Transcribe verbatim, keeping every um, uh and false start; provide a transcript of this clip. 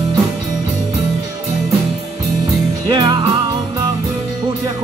Yeah, on the hoochie.